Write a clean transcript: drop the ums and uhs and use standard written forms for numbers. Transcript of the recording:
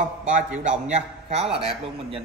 3 triệu đồng nha, khá là đẹp luôn, mình nhìn.